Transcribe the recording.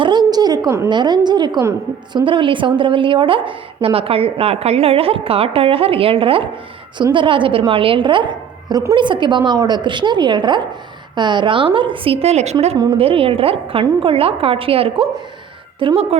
நிறைஞ்சிருக்கும், நிறைஞ்சிருக்கும். சுந்தரவல்லி சௌந்தரவல்லியோட நம்ம கள்ளழகர் காட்டழகர் ஏழ்றார், சுந்தரராஜ பெருமாள் ஏழ்றார், ருக்மிணி சத்யபாமாவோட கிருஷ்ணர் ஏழ்றார், ராமர் சீதை லக்ஷ்மணர் 3 பேரும் ஏழ்றார். கண்கொள்ளா காட்சியாக இருக்கும்.